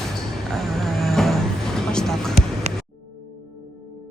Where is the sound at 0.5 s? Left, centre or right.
Centre.